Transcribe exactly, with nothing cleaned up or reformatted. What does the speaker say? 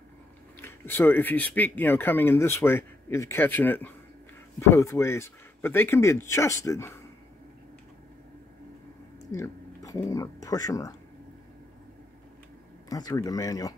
So if you speak, you know, coming in this way, you're catching it both ways. But they can be adjusted. Either pull them or push them, or I have to read the manual.